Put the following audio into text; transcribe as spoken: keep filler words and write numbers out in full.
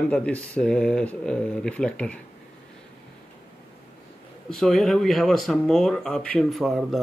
The, this uh, uh, reflector. So here we have a some more option for the.